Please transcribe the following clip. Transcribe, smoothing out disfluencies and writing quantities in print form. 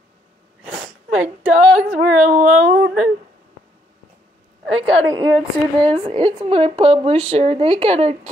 My dogs were alone. I gotta answer this. It's my publisher. They gotta